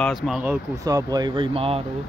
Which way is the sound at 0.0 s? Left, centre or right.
Centre.